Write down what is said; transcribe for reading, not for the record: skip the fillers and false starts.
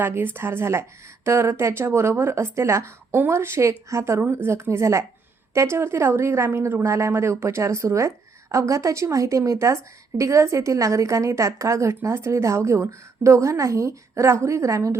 जागीच ठार झालाय, तर त्याच्याबरोबर असलेला उमर शेख हा तरुण जखमी झालाय. त्याच्यावरती राहुरी ग्रामीण रुग्णालयामध्ये उपचार सुरू आहेत. अपघाताची माहिती मिळताच डिग्रज येथील नागरिकांनी तात्काळ घटनास्थळी धाव घेऊन दोघांनाही राहुरी ग्रामीण.